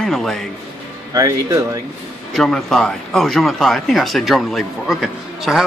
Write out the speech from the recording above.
And a leg. I ate the leg. Drum and a thigh. Oh, drum and a thigh. I think I said drum and a leg before. Okay. So how